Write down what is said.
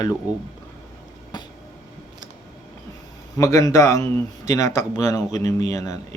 Loob. Maganda ang tinatakbo na ng ekonomiya na.